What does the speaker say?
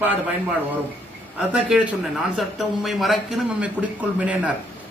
பயன்பாடு வரும். அதான் கீழே சொன்னேன், நான் சட்ட உண்மை மறக்கினும் நம்மை குடிக்கொள் மினேனார்.